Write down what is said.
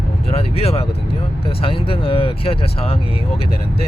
운전하기 위험하거든요. 그래서 상향등을 켜야 될 상황이 오게 되는데.